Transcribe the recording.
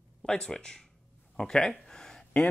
Light switch, okay? And